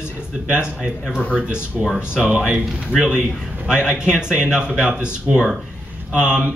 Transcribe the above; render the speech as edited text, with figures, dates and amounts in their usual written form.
It's the best I've ever heard this score. So I really, I can't say enough about this score.